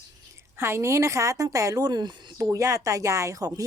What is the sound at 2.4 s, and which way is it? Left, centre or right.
Speech, right.